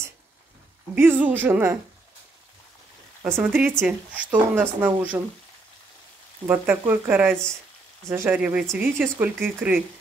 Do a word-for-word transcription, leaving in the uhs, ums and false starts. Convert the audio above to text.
Без ужина. Посмотрите, что у нас на ужин. Вот такой карась зажаривается. Видите, сколько икры?